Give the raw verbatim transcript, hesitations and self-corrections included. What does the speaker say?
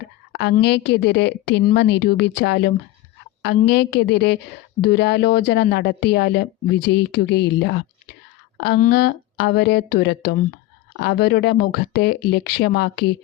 അങ്ങേക്കെതിരെ തിന്മ നിരൂപിച്ചാലും അങ്ങേക്കെതിരെ ദുരാലോചന നടത്തിയാലും വിജയിക്കുകയില്ല. അങ്ങ് അവരെ തുരത്തും. അവരുടെ മുഖത്തെ ലക്ഷ്യമാക്കി.